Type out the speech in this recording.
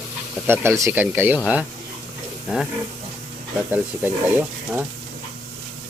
Natatalsikan kayo, ha? Ha? Tatalsikan kayo, ha?